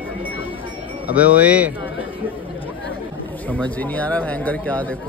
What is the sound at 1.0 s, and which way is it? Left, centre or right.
Speech, centre.